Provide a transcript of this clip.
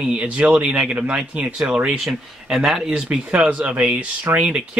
Agility, negative 19 acceleration, and that is because of a strained Achilles.